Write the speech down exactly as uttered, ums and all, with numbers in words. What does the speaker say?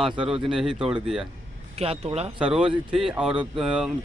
हाँ, सरोज ने ही तोड़ दिया। क्या तोड़ा? सरोज थी और।